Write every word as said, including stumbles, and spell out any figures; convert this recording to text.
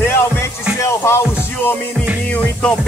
Realmente cê é o Raul Gil, ô menininho, então.